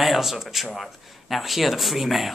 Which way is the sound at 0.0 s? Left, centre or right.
Centre.